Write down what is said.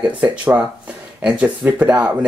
etc., and just rip it out.